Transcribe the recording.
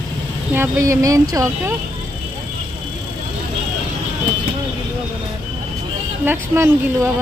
यहाँ पे ये मेन चौक है, लक्ष्मण गिलुआ।